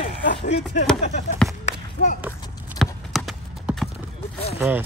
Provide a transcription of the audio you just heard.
Pass.